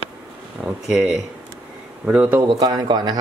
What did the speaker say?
โอเค มาดูตัวอุปกรณ์กันก่อนนะครับ